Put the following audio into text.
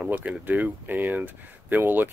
I'm looking to do, and then we'll look